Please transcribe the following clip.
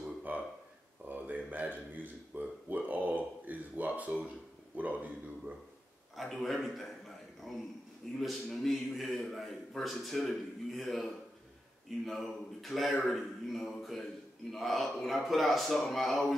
Hip hop, they imagine music, but what all is Guap Soulja? What all do you do, bro? I do everything. Like, when you listen to me, you hear like versatility. You hear, you know, the clarity, you know, because, you know, when I put out something, I always